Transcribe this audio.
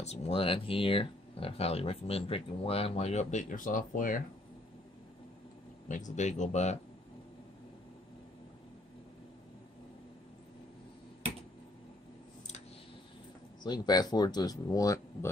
Got some wine here. I highly recommend drinking wine while you update your software. Makes the day go by. So you can fast forward to this if you want, but.